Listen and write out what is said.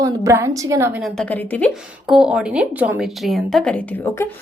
ಒಂದು ಬ್ರಾಂಚ್ಗೆ ನಾವೇನಂತ ಕರಿತೀವಿ? ಕೋಆರ್ಡಿನೇಟ್ ಜಾಮಿಟ್ರಿ ಅಂತ ಕರಿತೀವಿ. ಓಕೆ.